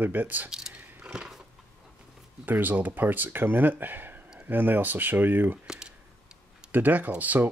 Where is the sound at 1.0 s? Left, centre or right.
Centre.